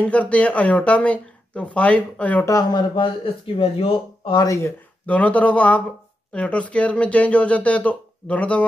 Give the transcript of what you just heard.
करते हैं आयोटा में, तो 5 आयोटा हमारे पास इसकी वैल्यू आ रही है। दोनों तरफ आप आयोटा स्क्वायर में चेंज हो जाते हैं तो दोनों तरफ।